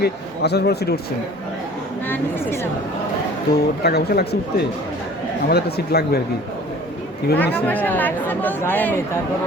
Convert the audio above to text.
আসার পর সিট উঠছেন? তো টাকা পয়সা লাগছে উঠতে? আমাদের একটা সিট লাগবে আর কি, কীভাবে নিচ্ছেন? আমরা যাইনি, তারপর।